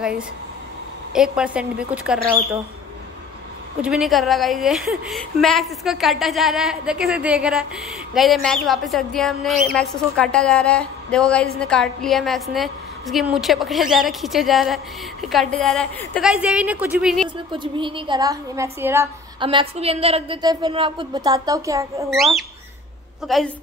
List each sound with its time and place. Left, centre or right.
1.1 s a woman's voice: centre
3.8 s a woman's voice: centre
17.5 s a woman's voice: centre
19.4 s a woman's voice: right
22.1 s a woman's voice: centre